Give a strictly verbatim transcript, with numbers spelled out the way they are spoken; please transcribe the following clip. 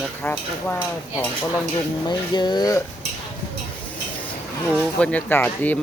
นะคะ เพราะว่าของก็ลังยังไม่เยอะ โหบรรยากาศดี